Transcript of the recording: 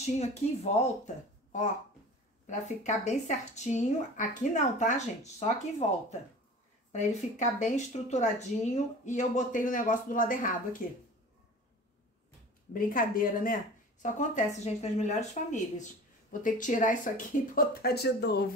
Aqui em volta, ó, pra ficar bem certinho. Aqui não, tá, gente? Só aqui em volta. Pra ele ficar bem estruturadinho. E eu botei o negócio do lado errado aqui. Brincadeira, né? Isso acontece, gente, nas melhores famílias. Vou ter que tirar isso aqui e botar de novo.